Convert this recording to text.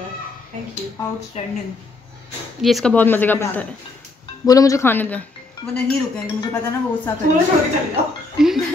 Thank you. Outstanding. ये इसका बहुत मज़े का बनता है। बोलो मुझे खाने दें। वो नहीं रुकेंगे, मुझे पता ना, वो गुस्सा करेंगे। छोड़ के चले जाओ।